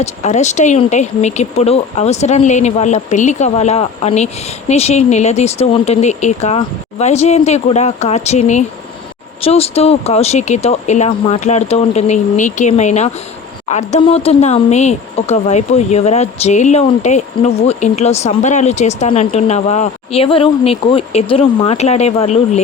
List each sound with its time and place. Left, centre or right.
0.0 s speech: left